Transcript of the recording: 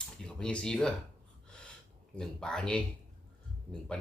กินกับพญาซีเด้อ หนึ่งปลาไง หนึ่งปลา